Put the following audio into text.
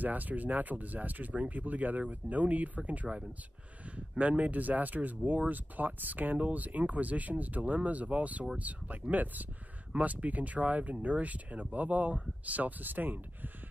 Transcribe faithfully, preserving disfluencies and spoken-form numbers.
Disasters, natural disasters, bring people together with no need for contrivance. Man-made disasters, wars, plots, scandals, inquisitions, dilemmas of all sorts, like myths, must be contrived and nourished, and above all, self-sustained.